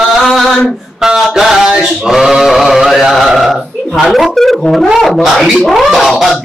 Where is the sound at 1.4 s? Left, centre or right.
Centre.